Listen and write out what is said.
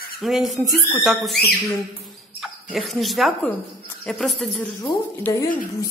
Но я их не тискаю так вот, чтобы, блин, я их не жвякаю. Я просто держу и даю им.